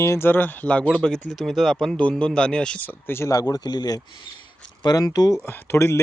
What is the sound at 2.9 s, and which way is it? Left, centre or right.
Speech, left.